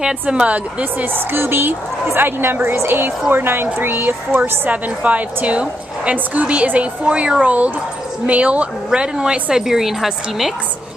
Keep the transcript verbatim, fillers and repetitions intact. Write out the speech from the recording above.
Handsome mug. This is Scooby. His I D number is A four nine three four seven five two, and Scooby is a four-year-old male red and white Siberian Husky mix.